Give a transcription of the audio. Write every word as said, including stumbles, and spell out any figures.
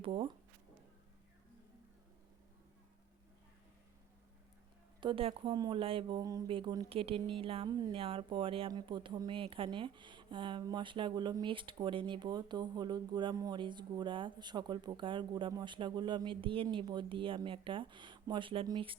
তো দেখো, মূলা এবং বেগুন কেটে নিলাম। নেওয়ার পরে আমি প্রথমে এখানে মশলাগুলো মিক্সড করে নিব। তো হলুদ গুঁড়া, মরিচ গুঁড়া, সকল প্রকার গুঁড়া মশলাগুলো আমি দিয়ে নিব। দিয়ে আমি একটা মশলার মিক্স।